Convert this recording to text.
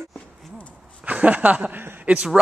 It's